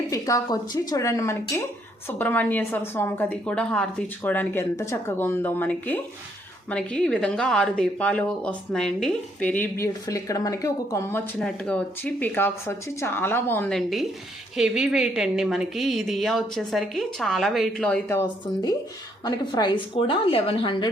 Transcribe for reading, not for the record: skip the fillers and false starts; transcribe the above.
Peacock వచ్చి చూడండి, మనకి సుబ్రహ్మణ్యేశ్వర స్వామికి అది కూడా హారతి ఇచ్చుకోవడానికి ఎంత చక్కగా ఉందో. మనకి ఈ విధంగా 6 దీపాలు వస్తున్నాయండి. Very beautiful. ఇక్కడ మనకి ఒక కొమ్మ వచ్చినట్టుగా వచ్చి పికాక్స్ వచ్చి చాలా బాగుందండి. హెవీ వెయిట్ అండి మనకి. ఈ దియా వచ్చేసరికి చాలా వెయిట్లో అయితే వస్తుంది. మనకి ప్రైస్ కూడా 1100.